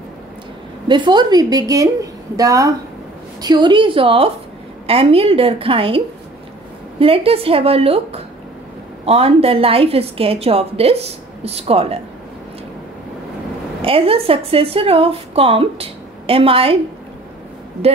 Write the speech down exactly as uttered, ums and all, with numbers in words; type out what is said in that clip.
Before we begin the theories of Emile Durkheim, let us have a look on the life sketch of this scholar. As a successor of Comte, Emile